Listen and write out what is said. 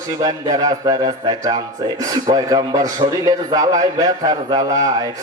বান্ধা রাস্তায় রাস্তায় টানছে। পয়গাম্বর শরীরের জ্বালায়, ব্যথার জ্বালায়।